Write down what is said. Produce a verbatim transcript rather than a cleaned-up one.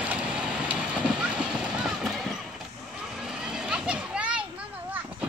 I can drive, Mama, look.